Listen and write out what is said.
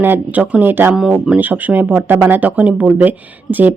যখনই এটা আম্মু মানে সবসময় ভর্তা বানায় তখনই বলবে যে।